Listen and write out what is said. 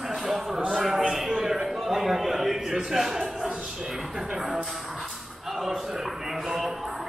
Oh my god, such a shame.